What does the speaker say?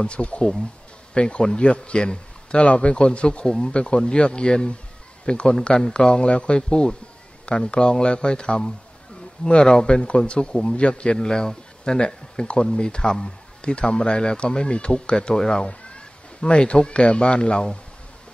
สุขุม เป็นคนเยือกเย็น ถ้าเราเป็นคนสุขุม เป็นคนเยือกเย็น เป็นคนกันกรองแล้วค่อยพูด กันกรองแล้วค่อยทำ เมื่อเราเป็นคนสุขุมเยือกเย็นแล้ว นั่นแหละเป็นคนมีธรรม ที่ทำอะไรแล้วก็ไม่มีทุกข์แก่ตัวเรา ไม่ทุกข์แก่บ้านเรา